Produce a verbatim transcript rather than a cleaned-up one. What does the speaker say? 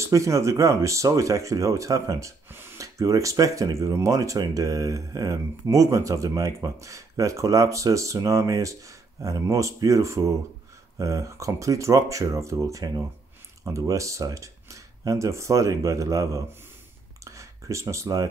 Splitting of the ground, we saw it actually how it happened. We were expecting it, we were monitoring the um, movement of the magma. We had collapses, tsunamis, and a most beautiful uh, complete rupture of the volcano on the west side, and the flooding by the lava. Christmas light.